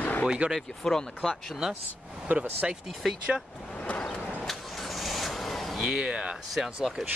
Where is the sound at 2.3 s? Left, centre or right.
Right.